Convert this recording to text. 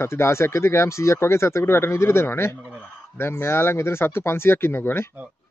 සති 16ක් ඇති ග්‍රෑම් 100ක් වගේ සතෙකුට වැටෙන විදිහට දෙනවා නේ. දැන් මෙයාලා මෙතන සත්තු 500ක් ඉන්නකෝ නේ. ඔව්.